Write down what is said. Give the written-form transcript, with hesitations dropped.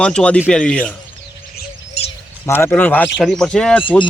ચોદી પહેરવી છે. મારા પેલા વાત કરવી પડશે તો જ.